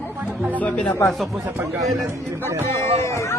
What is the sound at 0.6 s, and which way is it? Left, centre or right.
Speech, left.